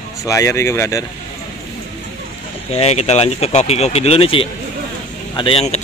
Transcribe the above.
Slayer juga brother. Oke, kita lanjut ke koki-koki dulu nih, Ci. Ada yang kecil.